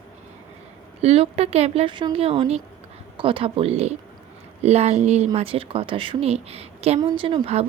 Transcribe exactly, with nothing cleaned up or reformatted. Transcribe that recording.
লোকটা ক্যাবলার সঙ্গে অনেক কথা বললে। লাল নীল মাছের কথা শুনে কেমন যেন ভাবুক।